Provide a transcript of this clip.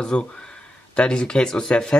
So, da diese Case auch sehr fest.